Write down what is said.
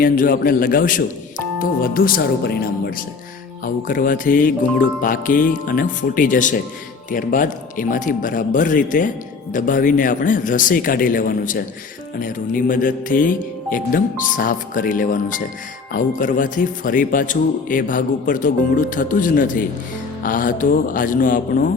જો આપણે લગાવશું તો વધુ સારું પરિણામ મળશે. આવું કરવાથી ગુમડું પાકી અને ફૂટી જશે. ત્યારબાદ એમાંથી બરાબર રીતે દબાવીને આપણે રસી કાઢી લેવાનું છે અને રૂની મદદથી એકદમ સાફ કરી લેવાનું છે. આવું કરવાથી ફરી પાછું એ ભાગ ઉપર તો ગુમડું થતું જ નથી. આ હતો આજનો આપણો.